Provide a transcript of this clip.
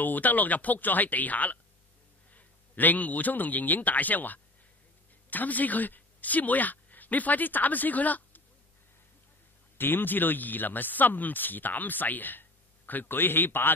盧德樂就撲咗喺地下啦。令狐沖同瑩瑩大聲話：斬死佢，師妹啊，你快啲斬死佢啦！點知道儀琳係心慈膽細啊，佢舉起把。